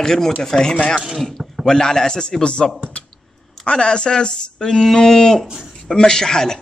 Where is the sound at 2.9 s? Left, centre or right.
Left.